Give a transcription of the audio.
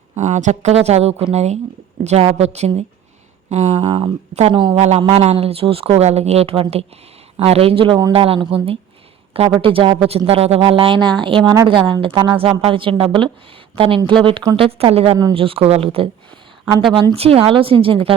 చక్కగా చదువుకున్నది, జాబ్ వచ్చింది. తను వాళ్ళ అమ్మా నాన్నలు చూసుకోగలిగేటువంటి ఆ రేంజ్లో ఉండాలనుకుంది. కాబట్టి జాబ్ వచ్చిన తర్వాత వాళ్ళ ఆయన ఏమన్నాడు కదండి, తను సంపాదించిన డబ్బులు తన ఇంట్లో పెట్టుకుంటే తల్లిదండ్రులను చూసుకోగలుగుతుంది. అంత మంచి ఆలోచించింది.